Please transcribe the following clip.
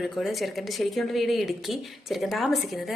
കോഴിക്കോട്. ചെറുക്കന്റെ ശരിക്കുള്ള വീട് ഇടുക്കി. ചെറുക്കൻ താമസിക്കുന്നത്.